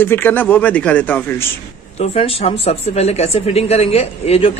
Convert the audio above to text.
Fit करना है वो मैं दिखा देता हूँ फ्रेंड्स। तो फ्रेंड्स हम सबसे पहले कैसे फिटिंग करेंगे, ये जो